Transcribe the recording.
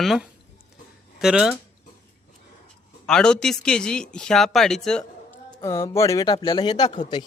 तर 38 kg ह्या पाडीचं body weight आपल्याला हे दाखवतं.